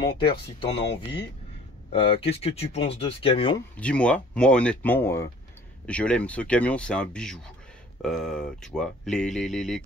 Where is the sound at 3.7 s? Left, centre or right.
Centre.